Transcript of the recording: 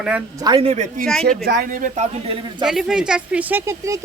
নেন, যাই নেবে, তিন সেট যাই নেবে, তার জন্য delivery charge free. সেক্ষেত্রে।